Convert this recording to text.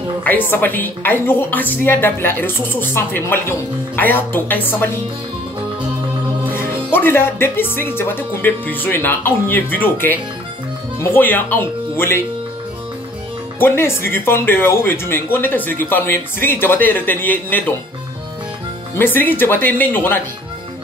A ye sabali, a ye ɲɔgɔn asiriya dabila réseaux sociaux sanfɛ. Maliyɛnw, a y'a to, a ye sabali. O de la, depuis Sidiki Jabate kun bɛ prison in na, anw ye vidéo kɛ, mɔgɔw y'anw wele ko ne ye Sidiki fanu de ye ou bien jumɛn? Ko ne tɛ Sidiki fanu ye, Sidiki Jabate yɛrɛ tɛ ne dɔn, mais Sidiki Jabate ye ne ɲɔgɔnna de ye.